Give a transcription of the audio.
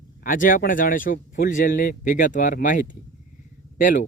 આજે આપણે જાણીશું ફૂલ જેલની વિગતવાર માહિતી. પહેલું.